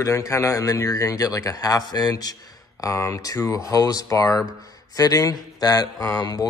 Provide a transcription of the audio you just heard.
In kind of, and then you're gonna get like a 1/2 inch to hose barb fitting that will